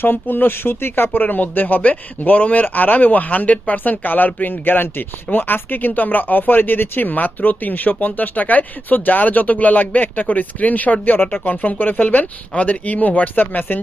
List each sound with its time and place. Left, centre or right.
0.0 s speech: left